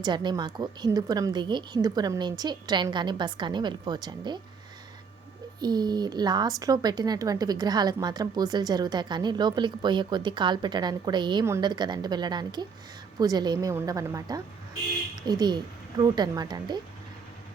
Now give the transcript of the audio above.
Journey మాకు హిందూపురం దిగి హిందూపురం నుంచి ట్రైన్ కానీ బస్ కానీ వెళ్ళిపోవచ్చండి. ఈ లాస్ట్లో పెట్టినటువంటి విగ్రహాలకు మాత్రం పూజలు జరుగుతాయి, కానీ లోపలికి పోయే కొద్దీ కాలు పెట్టడానికి కూడా ఏం ఉండదు కదండి, వెళ్ళడానికి పూజలు ఏమీ ఉండవన్నమాట. ఇది రూట్ అనమాట అండి.